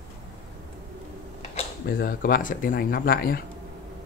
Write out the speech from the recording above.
Bây giờ các bạn sẽ tiến hành lắp lại nhé.